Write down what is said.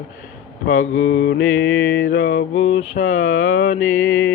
ফাগুনের অবসানে।